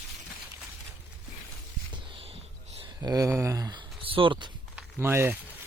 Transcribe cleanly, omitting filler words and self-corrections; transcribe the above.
Сорт має.